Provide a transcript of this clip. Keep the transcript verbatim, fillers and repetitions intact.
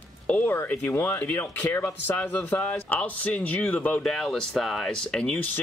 Or if you want, if you don't care about the size of the thighs, I'll send you the Bo Dallas thighs, and you send